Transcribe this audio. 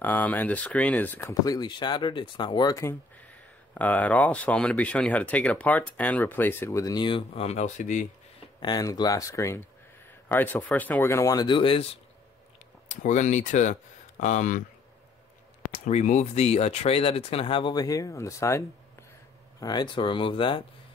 And the screen is completely shattered. It's not working at all. So I'm going to be showing you how to take it apart and replace it with a new LCD and glass screen. Alright, so first thing we're going to want to do is we're going to need to remove the tray that it's going to have over here on the side. Alright, so remove that.